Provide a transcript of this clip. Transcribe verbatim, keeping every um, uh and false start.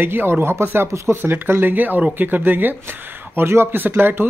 और वहाँ पर से आप उसको सेलेक्ट कर लेंगे और ओके कर देंगे। और जो आपकी सैटेलाइट हो।